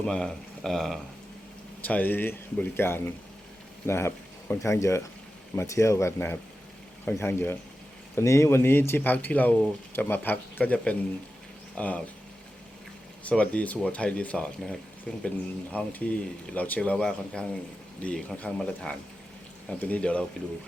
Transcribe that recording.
มา ใช้บริการ นะครับค่อนข้างเยอะมาเที่ยวกันนะครับ ค่อนข้างเยอะ ตอนนี้วันนี้ที่พักที่เราจะมาพักก็จะเป็น สวัสดีสุโขทัยรีสอร์ทนะครับ ซึ่งเป็นห้องที่เราเช็คแล้วว่าค่อนข้างดีค่อนข้างมาตรฐาน นะครับตอนนี้เดี๋ยวเราไปดู